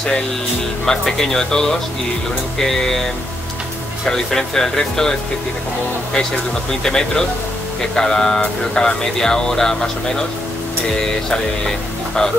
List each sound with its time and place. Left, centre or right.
0.8 s speech: centre
6.1 s speech: centre